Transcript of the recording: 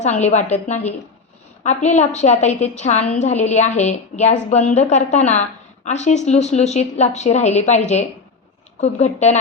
चांगली वाटत नाही. आपली लापशी आता इथे छान झालेली आहे. गॅस बंद करताना अशीच लुसलुशीत लापशी राहिली पाहिजे, खूप घट्ट नाही.